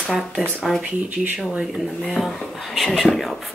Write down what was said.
Got this RPGShow wig in the mail. I should have showed y'all before.